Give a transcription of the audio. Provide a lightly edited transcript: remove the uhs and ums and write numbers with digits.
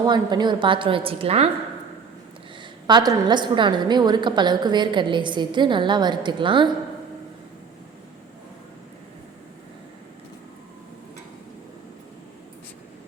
On பண்ணி ஒரு பாத்திரம் வச்சுக்கலாம். பாத்திரம் நல்லா சூடானதுமே ஒரு கப் அளவுக்கு வேர்க்கடலையை சேர்த்து நல்லா வறுத்துக்கலாம்.